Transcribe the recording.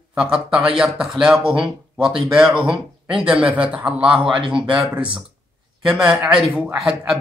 فقد تغيرت أخلاقهم وطباعهم عندما فتح الله عليهم باب الرزق. كما أعرف أحد.